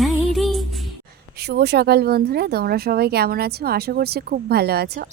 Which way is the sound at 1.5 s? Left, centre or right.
Right.